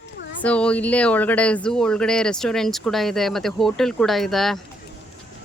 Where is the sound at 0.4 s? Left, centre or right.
Centre.